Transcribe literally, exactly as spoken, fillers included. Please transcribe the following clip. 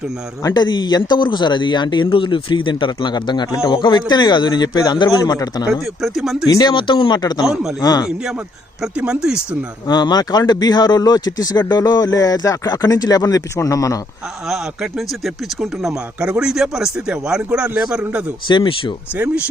ఉన్నారు. అంటే అది ఎంతవరకు సార్ అది? అంటే ఎన్ని రోజులు ఫ్రీగా తింటారు అట్లా నాకు అర్థం కావట్లేదు. అంటే ఒక వ్యక్తినే కాదు నేను చెప్పేది, అందరి గురించి మాట్లాడుతున్నాను. ప్రతి ప్రతి మంత్. ఇండియా మొత్తం గురించి మాట్లాడుతున్నాను. అవును, మళ్ళీ ఇండియా మొత్తం ప్రతి మంత్ ఇస్తున్నారు. ఆ, మనకు కావాలంటే బీహార్లో, ఛత్తీస్గఢ్లో లేదా అక్క- అక్కడి నుంచి లేబర్ని తెప్పించుకుంటున్నాం మనం. ఆ- ఆ- అక్కడి నుంచి తెప్పించుకుంటున్నామా? అక్కడ కూడా ఇదే పరిస్థితి. వానికి కూడా లేబర్ ఉండదు. Same issue. Same issue.